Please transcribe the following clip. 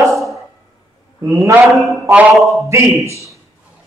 None of these.